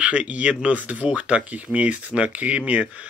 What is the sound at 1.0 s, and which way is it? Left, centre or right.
Speech, right.